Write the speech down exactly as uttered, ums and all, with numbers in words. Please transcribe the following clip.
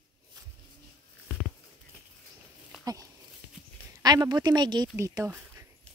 Ay. Ay, mabuti may gate dito.